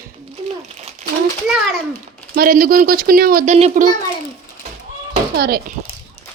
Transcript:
మరి ఎందుకు కొనుక్కొచ్చుకున్నావు వద్దని ఇప్పుడు? సరే.